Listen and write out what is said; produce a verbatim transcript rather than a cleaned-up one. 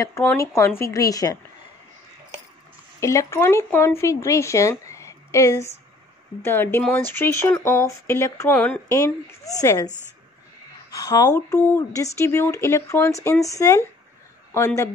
Electronic configuration. Electronic configuration is the demonstration of electron in cells. How to distribute electrons in cell? On the